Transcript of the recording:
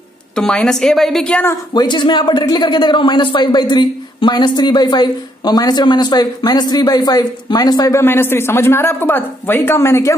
तो minus A by B किया ना, वही चीज मैं यहाँ पर डायरेक्टली करके देख रहा हूँ, -5/3, -3/5, -3 -5, -3/5, -5/-3। समझ में आ रहा है आपको बात? वही काम मैंने किया।